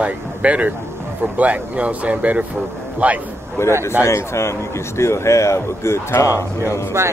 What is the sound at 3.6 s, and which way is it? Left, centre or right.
A man's voice, left.